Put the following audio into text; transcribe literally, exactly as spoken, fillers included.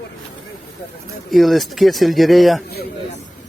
І листки сельдерея.